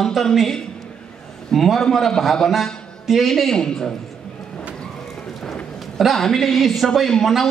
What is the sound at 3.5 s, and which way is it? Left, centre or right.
Speech, centre.